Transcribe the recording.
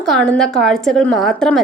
കാണുന്ന കാഴ്ചകൾ മാത്രമല്ല.